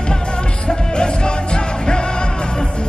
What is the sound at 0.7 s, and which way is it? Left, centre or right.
Music, left.